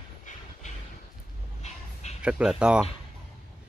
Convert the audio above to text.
Rất là to.